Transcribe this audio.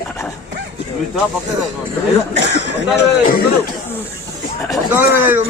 14,500.